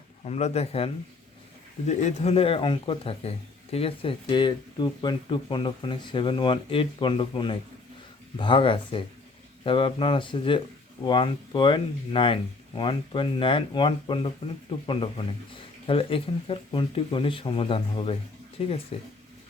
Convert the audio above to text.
আমরা দেখেন, যদি এই ধরনের অঙ্ক থাকে, ঠিক আছে, যে 2.2 পৌনঃপুনিক 718 পৌনঃপুনিক ভাগ আছে, তারপর আপনার আছে যে 1.9 1.9 1 পৌনঃপুনিক 2 পৌনঃপুনিক, তাহলে এখানকার কোনটি কোনটি সমাধান হবে, ঠিক আছে?